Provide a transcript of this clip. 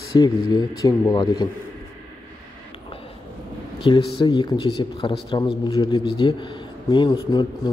8-ге тең болады екен. Келесі екінші есепті қарастырамыз. Бұл жерде бізде минус 0.